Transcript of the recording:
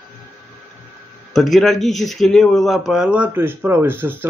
Под геральдической левой лапой орла, то есть правой